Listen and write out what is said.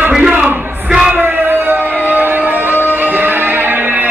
For Young Scholar!